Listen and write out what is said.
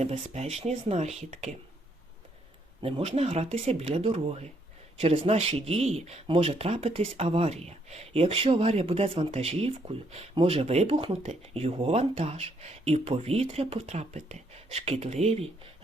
Небезпечні знахідки. Не можна гратися біля дороги. Через наші дії може трапитись аварія. І якщо аварія буде з вантажівкою, може вибухнути його вантаж і в повітря потрапити шкідливі.